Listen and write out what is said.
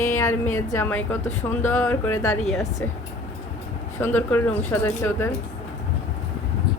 আর মেয়ের জামাই কত সুন্দর করে দাঁড়িয়ে আছে, সুন্দর করে রুম সাজাইছে ওদের।